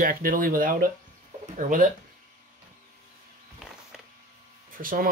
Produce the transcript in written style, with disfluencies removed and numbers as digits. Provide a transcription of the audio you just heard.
Jack diddly without it, or with it. For some